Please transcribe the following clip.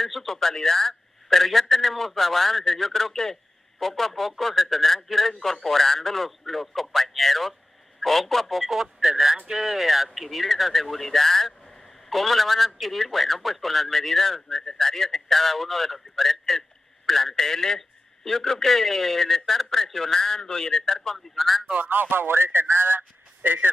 En su totalidad, pero ya tenemos avances. Yo creo que poco a poco se tendrán que ir incorporando los compañeros, poco a poco tendrán que adquirir esa seguridad. ¿Cómo la van a adquirir? Bueno, pues con las medidas necesarias en cada uno de los diferentes planteles. Yo creo que el estar presionando y el estar condicionando no favorece nada ese.